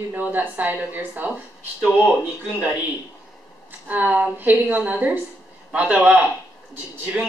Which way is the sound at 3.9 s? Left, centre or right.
Right.